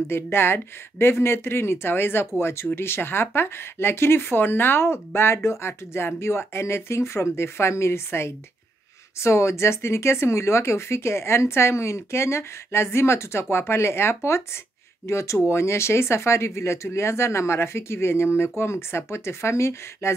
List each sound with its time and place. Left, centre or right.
0.1 s speech: left